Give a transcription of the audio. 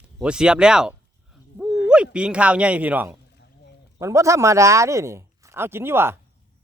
โอ้เสียบแล้ว อุ้ยปิงข้าวใหญ่พี่น้อง มันบ่ธรรมดาดินี่ เอากินอยู่ว่ะ